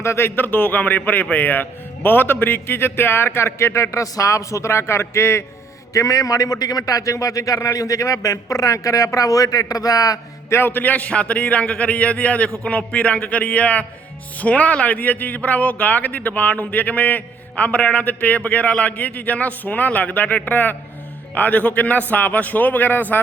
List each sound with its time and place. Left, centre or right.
0.0 s a man's voice: left
5.9 s speech: left
10.5 s speech: left